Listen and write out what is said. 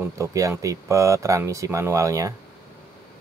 Untuk yang tipe transmisi manualnya.